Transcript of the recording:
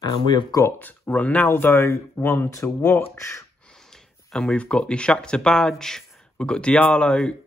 And we have got Ronaldo, one to watch. And we've got the Shakhtar badge. We've got Diallo.